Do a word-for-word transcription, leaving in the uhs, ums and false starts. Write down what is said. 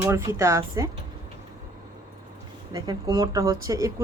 কোমর ফিতা আছে। দেখেন কোমরটা হচ্ছে একুশ।